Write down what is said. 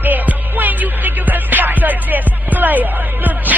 When you think you can step to this player, Lil.